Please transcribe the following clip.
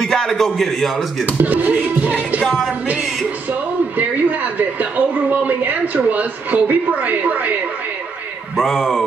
We gotta go get it, y'all. Let's get it. He can't guard me. So there you have it. The overwhelming answer was Kobe Bryant. Bro.